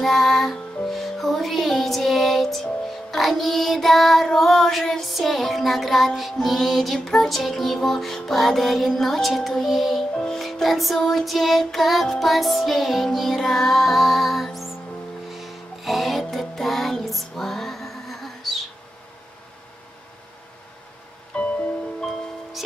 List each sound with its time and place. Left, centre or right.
0.0 s music: centre
4.3 s female singing: centre
5.0 s music: centre
10.1 s music: centre
10.4 s music: centre
21.4 s music: left